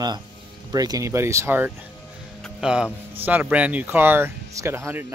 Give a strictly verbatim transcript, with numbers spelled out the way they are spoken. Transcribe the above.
To break anybody's heart. Um, it's not a brand new car. It's got a hundred.